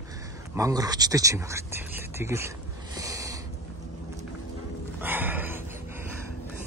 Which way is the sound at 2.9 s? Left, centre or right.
Centre.